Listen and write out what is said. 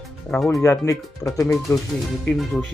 Rahul Yagnik, Prathamesh Joshi, Nitin Joshi.